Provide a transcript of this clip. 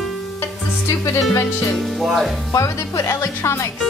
That's a stupid invention. Why? Why would they put electronics?